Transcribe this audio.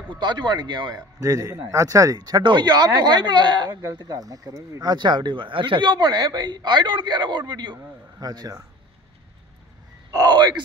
کتا جو بن گیا ہویا۔ جی، جی۔ اچھا جی، چھڈو۔ او یار، تساں ہی بنایا۔ غلط گل نہ کرو، ویڈیو۔ اچھا، ویڈیو، اچھا۔ ویڈیو بنے بھئی، I don't care about video. اچھا۔ آؤ اک۔